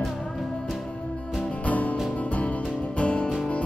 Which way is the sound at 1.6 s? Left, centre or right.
Left.